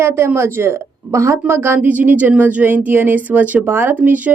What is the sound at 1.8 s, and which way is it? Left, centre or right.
Speech, right.